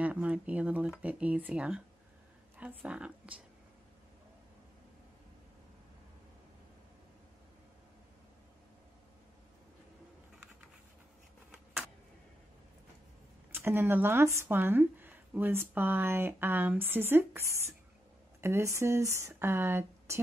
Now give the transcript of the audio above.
That might be a little bit easier. How's that? And then the last one was by Sizzix. This is